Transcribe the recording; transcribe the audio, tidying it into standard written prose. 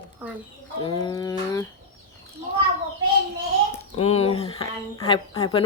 อืม ว่าบ่เป็นเด้ ให้เพิ่น